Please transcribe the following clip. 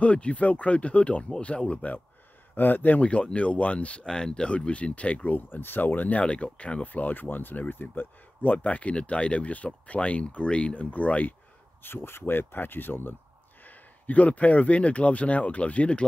Hood, you velcroed the hood on. What was that all about? Then we got newer ones, and the hood was integral and so on. And now they got camouflage ones and everything. But right back in the day, they were just like plain green and grey sort of square patches on them. You got a pair of inner gloves and outer gloves. The inner gloves